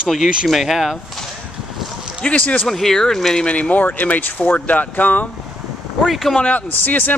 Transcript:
Use you may have. You can see this one here and many, many more at mhford.com, or you come on out and see us in